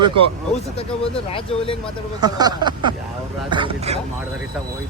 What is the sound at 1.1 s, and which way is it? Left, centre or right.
Speech, left.